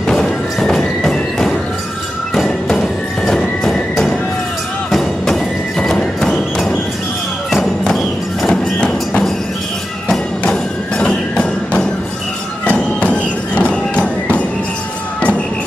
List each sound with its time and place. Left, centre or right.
0.1 s music: centre
2.7 s music: centre
7.5 s music: centre
10.0 s music: centre
12.7 s music: left